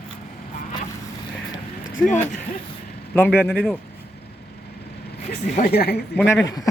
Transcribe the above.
ลองเดินดูดิลูก สิว่ายัง มึงแน่ไม่